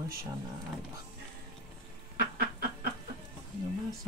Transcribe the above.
Shana.